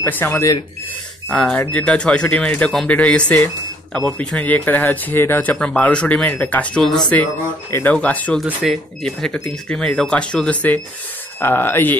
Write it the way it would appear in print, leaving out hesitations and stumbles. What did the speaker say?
পাশে আমাদের যেটা 600 ডিমের এটা কমপ্লিট হয়ে গেছে। তারপর পিছনে যে একটা দেখা যাচ্ছে এটা হচ্ছে আপনার 1200 ডিমের, এটা কাজ চলতেছে, এটাও কাজ চলতেছে। যে পাশে একটা 300 ডিমের, এটাও কাজ চলতেছে। এই যে।